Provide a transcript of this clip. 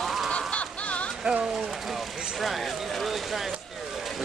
Oh, he's trying. He's really trying to steer there.